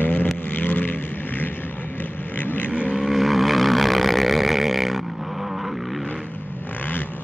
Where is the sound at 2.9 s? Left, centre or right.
Centre.